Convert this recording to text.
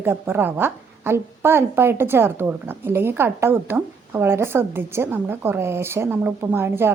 Cup റവ അല്പം അല്പമായിട്ട് ചേർത്ത് കൊടുക്കണം, ഇല്ലെങ്കിൽ കട്ട കുത്തും. അപ്പോൾ വളരെ ശ്രദ്ധിച്ച് നമ്മൾ കുറേശ്ശെ നമ്മൾ ഉപ്പുമാവിന്.